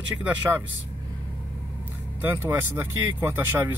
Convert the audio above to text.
Tique das chaves. Tanto essa daqui quanto as chaves.